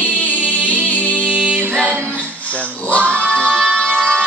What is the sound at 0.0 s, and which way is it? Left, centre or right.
Music, left.